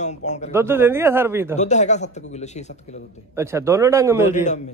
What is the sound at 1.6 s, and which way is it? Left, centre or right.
A man's voice, left.